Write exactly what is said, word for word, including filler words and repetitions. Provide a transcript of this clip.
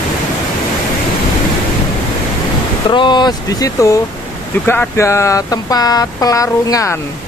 Terus di situ juga ada tempat pelarungan.